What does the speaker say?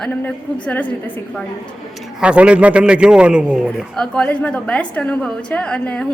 અને અમને ખૂબ સરસ રીતે શીખવાડ્યું છે. આ કોલેજમાં તમને કેવો અનુભવ મળ્યો? કોલેજમાં તો બેસ્ટ અનુભવ છે અને હું.